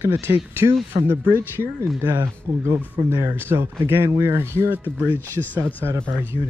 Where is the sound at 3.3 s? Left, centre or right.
Right.